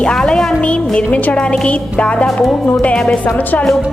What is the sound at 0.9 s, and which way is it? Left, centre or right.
Speech, left.